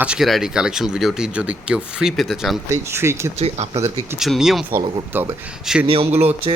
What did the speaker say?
আজকের ID collection ভিডিওটি যদি কেউ ফ্রি পেতে চান, সেই ক্ষেত্রে আপনাদেরকে কিছু নিয়ম ফলো করতে হবে। সেই নিয়মগুলো হচ্ছে,